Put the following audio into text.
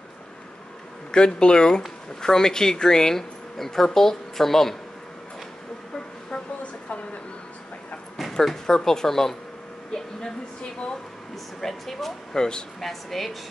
Good blue, a chroma key green, and purple for Mum. Well, purple is a color that we use quite heavily. Purple for Mum. Yeah, you know whose table is the red table? Whose? Massive H.